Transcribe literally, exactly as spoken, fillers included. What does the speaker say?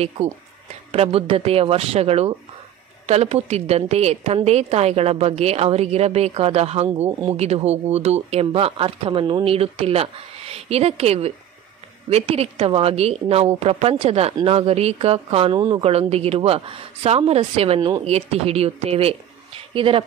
ಬೇಕು. ಪ್ರಬುದ್ಧತೆಯ ವರ್ಷಗಳು ತಲುಪುತ್ತಿದ್ದಂತೆಯೇ ತಂದೆ ತಾಯಿಗಳ ಬಗ್ಗೆ ಅವರಿಗಿರಬೇಕಾದ ಹಂಗು ಮುಗಿದು ಹೋಗುವುದು ಎಂಬ ಅರ್ಥವನ್ನು ನೀಡುತ್ತಿಲ್ಲ. ಇದಕ್ಕೆ ವ್ಯತಿರಿಕ್ತವಾಗಿ ನಾವು ಪ್ರಪಂಚದ ನಾಗರಿಕ ಕಾನೂನುಗಳೊಂದಿಗಿರುವ ಸಾಮರಸ್ಯವನ್ನು ಎತ್ತಿ ಹಿಡಿಯುತ್ತೇವೆ. ಇದರ.